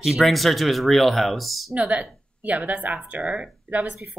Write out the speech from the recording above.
He brings her to his real house. No, but that's after. That was before.